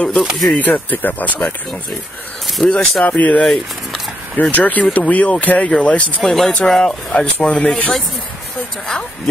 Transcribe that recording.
Here, you gotta take that box back. The reason I stopped you today, you're jerky with the wheel, okay? Your license plate lights are out. I just wanted to make sure. License plates are out?